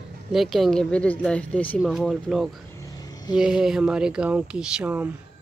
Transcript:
लेके आएंगे village life देसी माहौल व्लॉग। ये है हमारे गांव की शाम।